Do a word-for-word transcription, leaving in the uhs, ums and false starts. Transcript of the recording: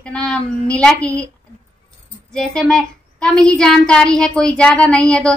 इतना मिला कि जैसे मैं कम ही जानकारी है, कोई ज़्यादा नहीं है दोस्तों।